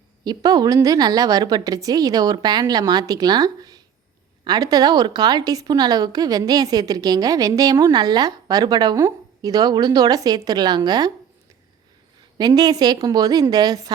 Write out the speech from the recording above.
இப்போ உளுந்து நல்லா வறுபட்டுருச்சு. இதை ஒரு பேனில் மாற்றிக்கலாம். அடுத்ததாக ஒரு 1/4 டீஸ்பூன் அளவுக்கு வெந்தயம் சேர்த்துருக்கேங்க. வெந்தயமும் நல்லா வறுபடவும் இதோ உளுந்தோடு சேர்த்துடலாங்க. வெந்தயம் சேர்க்கும்போது இந்த